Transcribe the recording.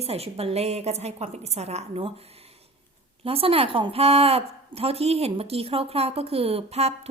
ใส่ชุดบัลเล่ต์ก็จะให้ความเป็นอิสระเนาะ ลักษณะของภาพเท่าที่เห็นเมื่อกี้คร่าวๆก็คือภาพ